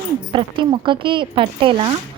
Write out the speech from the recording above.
ప్రతి ముక్కకి పట్టేలా.